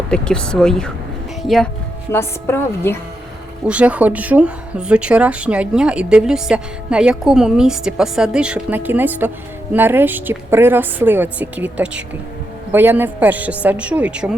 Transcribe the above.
Котиків своїх. Я насправді вже ходжу з вчорашнього дня і дивлюся, на якому місці посади, щоб на кінець-то нарешті приросли оці квіточки. Бо я не вперше саджу і чому.